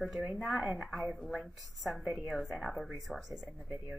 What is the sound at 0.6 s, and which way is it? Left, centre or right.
Speech, centre.